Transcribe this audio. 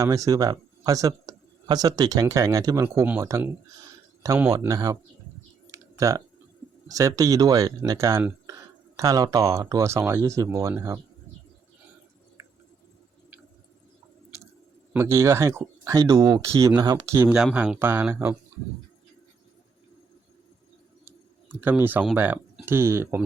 ำให้ซื้อแบบพลาสติกแข็งๆที่มันคุมหมด ทั้งหมดนะครับ จะ safety ด้วยในการ ถ้าเราต่อตัว 220 โวลต์นะครับ เมื่อกี้ก็ให้ดูคีมนะครับ คีมย้ำหางปลานะครับ ก็มี2แบบที่ผม